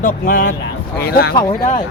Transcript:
ดกมาคุกเข่าให้ได้